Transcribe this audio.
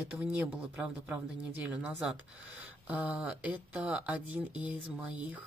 Этого не было, правда, неделю назад. Это один из моих